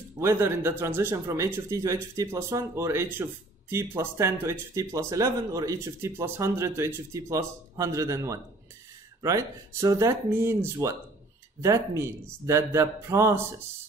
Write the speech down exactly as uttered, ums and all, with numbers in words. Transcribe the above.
Whether in the transition from h of t to h of t plus one, or h of t plus ten to h of t plus eleven, or h of t plus one hundred to h of t plus one hundred and one, right? So that means what? That means that the process